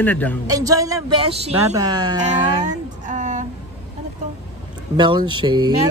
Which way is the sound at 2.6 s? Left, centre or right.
Right.